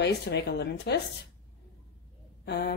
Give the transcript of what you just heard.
Ways to make a lemon twist.